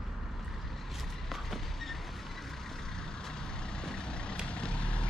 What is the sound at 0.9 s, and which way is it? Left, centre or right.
Vehicle, centre.